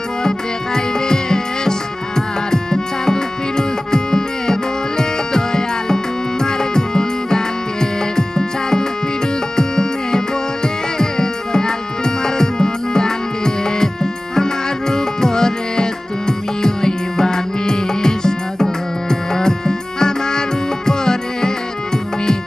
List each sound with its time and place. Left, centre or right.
0.2 s music: left